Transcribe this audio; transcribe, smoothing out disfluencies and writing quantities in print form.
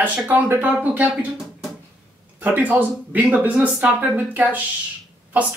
Cash account debtor to capital, 30,000, being the business started with cash. First.